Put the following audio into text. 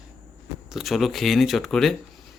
তো চলো খেয়ে নিই চট করে।